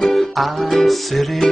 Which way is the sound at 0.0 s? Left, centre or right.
Centre.